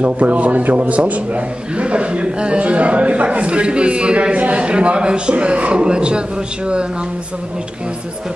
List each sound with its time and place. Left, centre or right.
0.0 s a man's voice: right